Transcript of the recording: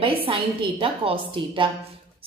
By sin theta cos theta.